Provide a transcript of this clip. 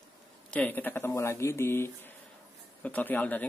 Oke, kita ketemu lagi di tutorial daring.